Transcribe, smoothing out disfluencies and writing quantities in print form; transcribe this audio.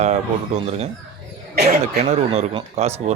போட்டுட்டு வந்துடுங்க. அந்த கிணறு ஒன்று இருக்கும், காசு போடுற.